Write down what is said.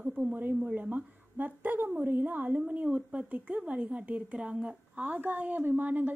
வகுப்பு முறை மூலமாக வர்த்தக முறையில் அலுமினிய உற்பத்திக்கு வழிகாட்டியிருக்கிறாங்க. ஆகாய விமானங்கள்.